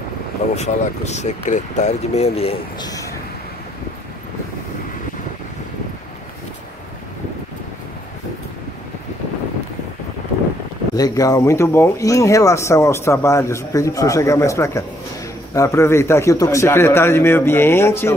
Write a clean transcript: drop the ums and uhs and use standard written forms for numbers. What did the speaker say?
Vamos falar com o secretário de Meio Ambiente. Legal, muito bom. E em relação aos trabalhos, vou pedir para o senhor chegar mais para cá. Aproveitar que eu estou com o secretário de Meio Ambiente.